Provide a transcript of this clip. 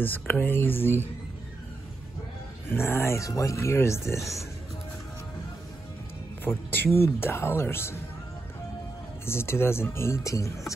Is crazy. Nice. What year is this? For $2. This is 2018. Let's